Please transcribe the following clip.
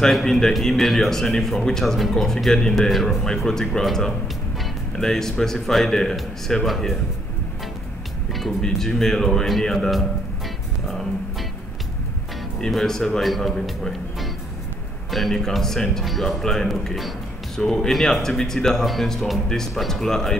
Type in the email you are sending from, which has been configured in the MikroTik router, and then you specify the server here. It could be Gmail or any other email server you have anywhere. Then you can send, you apply and OK. So any activity that happens on this particular